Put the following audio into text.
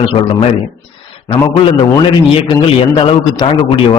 சொல்ற மாதிரி நமக்குள்ள இந்த உணர்வின் இயக்கங்கள் எந்த அளவுக்கு தாங்கக்கூடிய.